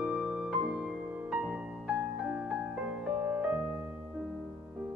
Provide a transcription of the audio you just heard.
(no speech)